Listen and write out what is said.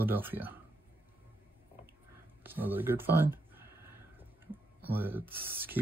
Philadelphia. It's another good find. Let's keep.